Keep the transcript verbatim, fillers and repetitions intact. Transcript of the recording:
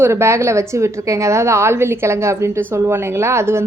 ஒரு பேக்கில் வச்சு விட்டுருக்கேங்க. அதாவது ஆள்வெளி கிழங்கு அப்படின்ட்டு சொல்லுவோம் இல்லைங்களா, அது வந்து.